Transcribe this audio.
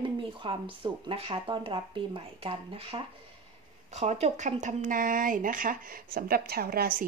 มันมีความสุขนะคะต้อนรับปีใหม่กันนะคะ ขอจบคำทำนายนะคะสำหรับชาวราศี